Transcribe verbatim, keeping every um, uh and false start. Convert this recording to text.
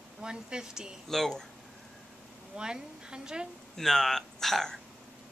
One fifty. Lower. One hundred? Nah, higher.